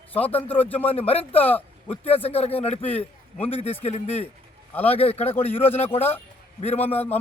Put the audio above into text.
స్వాతంత్రోద్యమాన్ని మరింత ఉత్తేజకరంగా నడిపి ముందుకు తీసుకెళ్ళింది. అలాగే ఇక్కడ కూడా ఈ రోజున కూడా మీరు.